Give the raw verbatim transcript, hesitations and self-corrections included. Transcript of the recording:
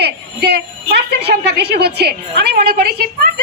যে পার্সেন্ট সংখ্যা বেশি হচ্ছে, আমি মনে করি সেই।